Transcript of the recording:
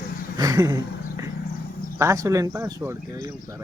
પાછું લઈને પાછું વળતે એવું કરે.